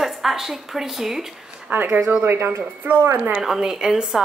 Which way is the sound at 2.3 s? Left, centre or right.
Right.